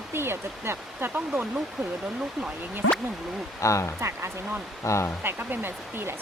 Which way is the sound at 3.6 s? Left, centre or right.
Left.